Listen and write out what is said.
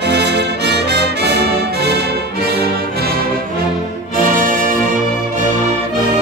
(no speech)